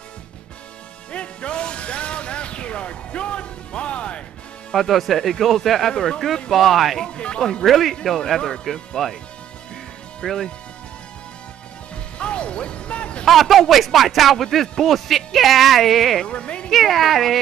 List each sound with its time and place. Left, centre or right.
1.1 s music: left
4.7 s speech: centre
6.5 s speech: centre
7.2 s speech: left
7.6 s speech: centre
10.2 s speech: centre
12.2 s music: left
13.2 s speech: centre
16.3 s speech: left
16.7 s speech: centre